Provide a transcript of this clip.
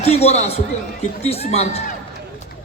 किती गोरा असू दे, किती स्मार्ट.